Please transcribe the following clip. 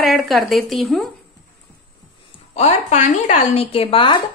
Add कर देती हूँ। और पानी डालने के बाद